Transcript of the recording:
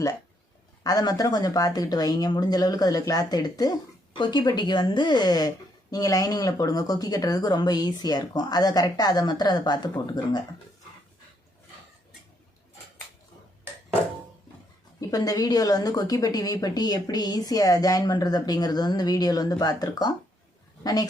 அதை மாத்திரம் கொஞ்சம் பார்த்துக்கிட்டு வைங்க. முடிஞ்ச அளவுக்கு அதில் கிளாத் எடுத்து கொக்கி பட்டிக்கு வந்து நீங்கள் லைனிங்கில் போடுங்க. கொக்கி கட்டுறதுக்கு ரொம்ப ஈஸியாக இருக்கும். அதை கரெக்டாக அதை மாத்திரம் அதை பார்த்து போட்டுக்கிறோங்க. இப்போ இந்த வீடியோவில் வந்து கொக்கி பட்டி வி பட்டி எப்படி ஈஸியாக ஜாயின் பண்ணுறது அப்படிங்கிறது வந்து இந்த வீடியோவில் வந்து பார்த்துருக்கோம். நான் நெக்ஸ்ட்.